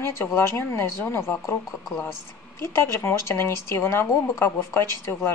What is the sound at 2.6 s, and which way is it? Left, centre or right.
A woman's voice, left.